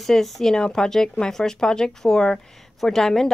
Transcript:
This is, you know, project, my first project for Diemond.